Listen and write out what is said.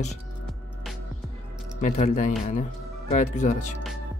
Metalden yani. Gayet güzel araç.